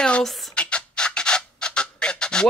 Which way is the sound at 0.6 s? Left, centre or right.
Left.